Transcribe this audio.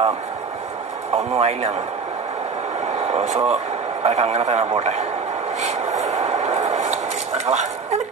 ഒന്നും ആയില്ല. സോ അതൊക്കെ അങ്ങനെ തന്നെ പോട്ടെ.